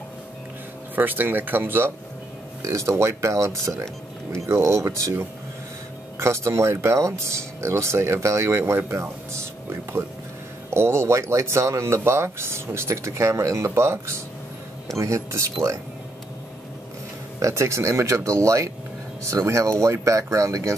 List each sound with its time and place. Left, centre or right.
0.9 s speech: right
2.6 s speech: right
17.4 s speech: right